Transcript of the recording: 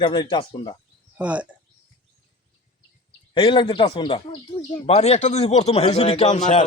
আপনার টাচ ফোনটা। হয়। এই লাগছে টাচ ফোনটা। বাড়ি একটা যদি প্রথম হেসুরি কাম শেষ।